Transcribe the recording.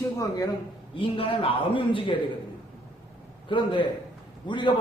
친구 관계는 인간의 마음이 움직여야 되거든요. 그런데 우리가